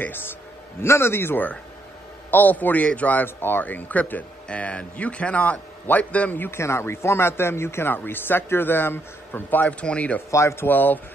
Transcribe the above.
Case. None of these were. All 48 drives are encrypted, and you cannot wipe them, you cannot reformat them, you cannot resector them from 520 to 512.